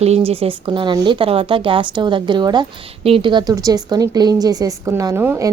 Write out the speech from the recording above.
Clean చేసేసుకున్నానండి. తర్వాత gas stove దగ్గర కూడా నీట్గా తుడిచేసుకొని క్లీన్ చేసేసుకున్నాను.